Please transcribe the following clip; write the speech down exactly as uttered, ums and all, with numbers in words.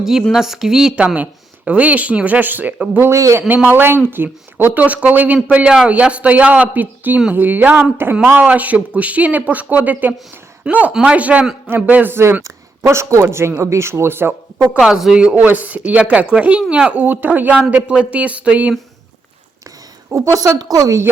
Подібна з квітами. Вишні вже ж були немаленькі. Отож, коли він пиляв, я стояла під тим гіллям, тримала, щоб кущі не пошкодити. Ну, майже без пошкоджень обійшлося. Показую ось, яке коріння у троянди плетистої. У посадковій.